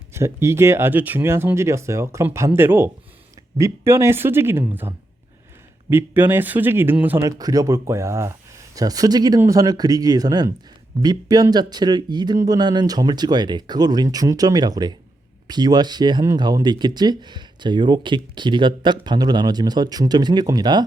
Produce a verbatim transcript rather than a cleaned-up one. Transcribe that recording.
자, 이게 아주 중요한 성질이었어요. 그럼 반대로 밑변의 수직 이등분선. 밑변의 수직 이등분선을 그려볼 거야. 자, 수직 이등분선을 그리기 위해서는 밑변 자체를 이등분하는 점을 찍어야 돼. 그걸 우린 중점이라고 그래. B와 C의 한 가운데 있겠지? 자, 요렇게 길이가 딱 반으로 나눠지면서 중점이 생길 겁니다.